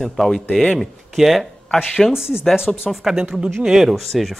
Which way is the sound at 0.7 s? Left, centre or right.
Centre.